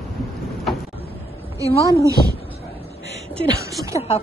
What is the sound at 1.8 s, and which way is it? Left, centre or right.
Speech, centre.